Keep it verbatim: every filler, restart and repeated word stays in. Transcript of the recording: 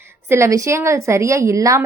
சில விஷயங்கள் சரியாக இல்லாமல்.